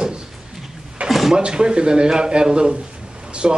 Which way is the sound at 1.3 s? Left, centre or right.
Right.